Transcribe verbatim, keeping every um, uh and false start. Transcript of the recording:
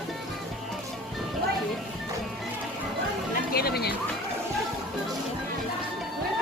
ลักเจ็ดแล้วเป็นหยัง